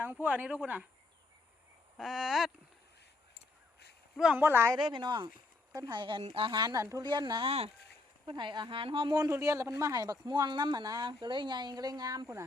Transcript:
หลังพัวนี่ดูพุ่นน่ะ ปาด ร่วงบ่หลายเด้พี่น้องเพิ่นให้อันอาหารอันทุเรียนนะเพิ่นให้อาหารฮอร์โมนทุเรียนแล้วเพิ่นมาให้บักม่วงน้ำอะนะก็เลยใหญ่ก็เลยงามพุ่นน่ะ